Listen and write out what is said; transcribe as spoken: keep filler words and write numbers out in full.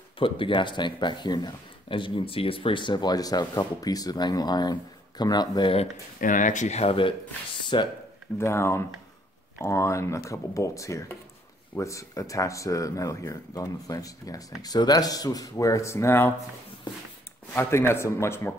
Put the gas tank back here now. As you can see, it's pretty simple. I just have a couple pieces of angle iron coming out there, and I actually have it set down on a couple bolts here, what's attached to metal here on the flange of the gas tank. So that's just where it's now. I think that's a much more